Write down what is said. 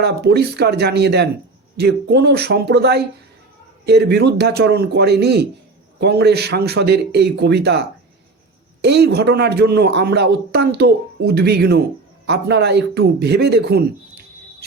পরিষ্কার জানিয়ে দেন যে কোনো সম্প্রদায় এর বিরুদ্ধাচরণ করেনি কংগ্রেস সাংসদের এই কবিতা। এই ঘটনার জন্য আমরা অত্যন্ত উদ্বিগ্ন। আপনারা একটু ভেবে দেখুন।